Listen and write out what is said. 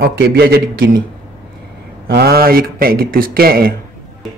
Okey, biar jadi gini. Ha, yo kepek gitu sikit eh.